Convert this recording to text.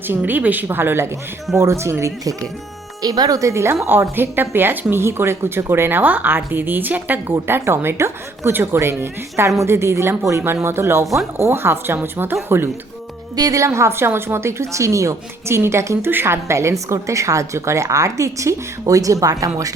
চিংড়ি বেশি ভালো লাগে বড় চিংড়ির থেকে। এবার ওতে দিলাম অর্ধেকটা পেঁয়াজ মিহি করে কুচো করে নেওয়া, আর দিয়ে দিয়েছি একটা গোটা টমেটো কুচো করে নিয়ে। তার মধ্যে দিয়ে দিলাম পরিমাণ মতো লবণ ও হাফ চামচ মতো হলুদ। দিয়ে দিলাম হাফ চামচ মতো একটু চিনিও। চিনিটা কিন্তু স্বাদ ব্যালেন্স করতে সাহায্য করে। আর দিচ্ছি ওই যে বাটা মশলা।